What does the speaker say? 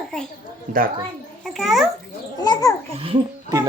दाखव. ती.